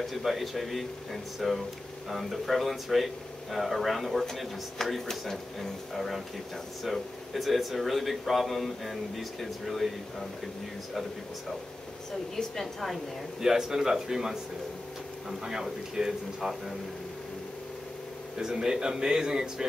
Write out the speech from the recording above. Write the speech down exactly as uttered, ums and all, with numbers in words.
By H I V, and so um, the prevalence rate uh, around the orphanage is thirty percent in around Cape Town. So it's a, it's a really big problem, and these kids really um, could use other people's help. So you spent time there. Yeah, I spent about three months there. Um, hung out with the kids and taught them, and, and it was an ama- amazing experience.